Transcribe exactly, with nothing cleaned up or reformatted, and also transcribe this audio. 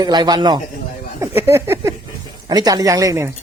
รายวันเนาะ อันนี้จานหรือยังเลขเนี่ย